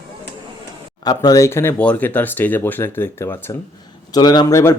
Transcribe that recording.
আপনারা এখানে বরকে তার স্টেজে বসে থাকতে দেখতে পাচ্ছেন। চলেন আমরা এবার।